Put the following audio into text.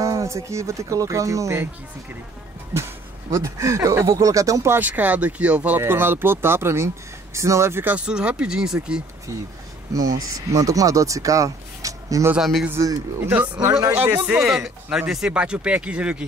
Isso aqui vou ter que colocar no... Apertei o pé aqui sem querer. Eu vou colocar até um plasticado aqui, ó. Vou falar pro Coronado plotar pra mim. Senão vai ficar sujo rapidinho isso aqui. Fica. Nossa, mano, tô com uma dó desse carro. E meus amigos... Então, na hora de descer, bate o pé aqui, já viu que